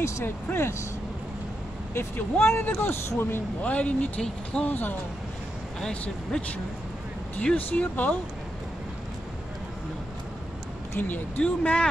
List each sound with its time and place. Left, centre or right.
0.0 s speech: left
2.0 s speech: left
3.6 s speech: left
4.6 s speech: left
7.3 s speech: left
11.0 s speech: left